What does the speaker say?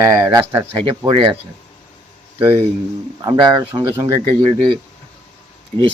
রাস্তার সাইডে পড়ে আছে। তো এই আমরা সঙ্গে সঙ্গে ক্যাজুয়ালিটি।